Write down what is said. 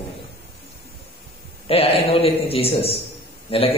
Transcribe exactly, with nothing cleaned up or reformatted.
Kaya inulit ni Jesus. Nilagay